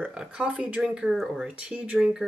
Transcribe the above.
A coffee drinker or a tea drinker.